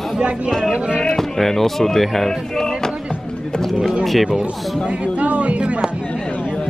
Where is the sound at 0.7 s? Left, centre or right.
Right.